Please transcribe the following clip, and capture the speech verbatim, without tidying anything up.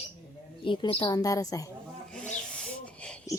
इकडे तर अंधारच आहे.